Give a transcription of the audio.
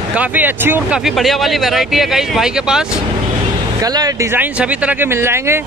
काफ़ी अच्छी और काफ़ी बढ़िया वाली वैरायटी है गाइस भाई के पास। कलर डिज़ाइन सभी तरह के मिल जाएंगे।